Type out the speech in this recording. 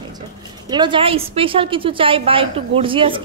এগুলো যারা স্পেশাল কিছু চাই বা একটু গর্জিয়াস।